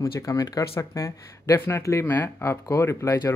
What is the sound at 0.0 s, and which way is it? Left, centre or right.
Speech, left.